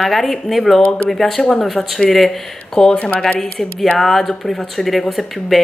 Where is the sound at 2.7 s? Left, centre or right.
Centre.